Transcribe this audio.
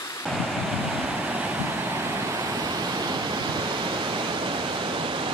(no speech)